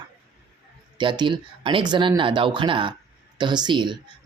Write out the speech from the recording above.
त्यातील अनेक जणांना दवाखाना, तहसील.